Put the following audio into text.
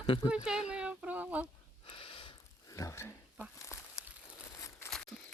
Случайно я проламав. Добре.